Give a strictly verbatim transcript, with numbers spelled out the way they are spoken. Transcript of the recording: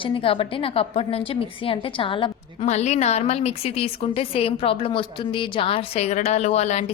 వచ్చింది కాబట్టి నాకు అప్పటి నుంచి మిక్సీ అంటే చాలా. మళ్ళీ నార్మల్ మిక్సీ తీసుకుంటే సేమ్ ప్రాబ్లం వస్తుంది, జార్స్ ఎగరడాలు అలాంటి.